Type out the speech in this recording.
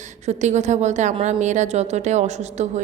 সত্যি কথা বলতে আমরা মেয়েরা যতটাই অসুস্থ হই।